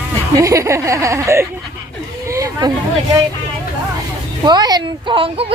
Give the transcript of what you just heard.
โหเห็นกองก็